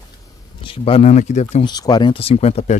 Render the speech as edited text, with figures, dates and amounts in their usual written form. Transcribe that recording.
Acho que banana aqui deve ter uns 40, 50 pés.